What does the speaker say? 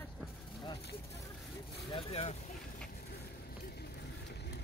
Geldi ya.